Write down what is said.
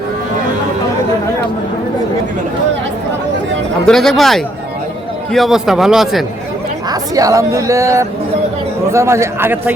আব্দুর রাজ্জাক ভাই, কি অবস্থা, ভালো আছেন? আছি আলহামদুলিল্লাহ, রোজার মাসে আগের থেকে।